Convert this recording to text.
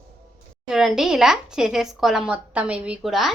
చూడండి, ఇలా చేసేసుకోవాలి మొత్తం ఇవి కూడా.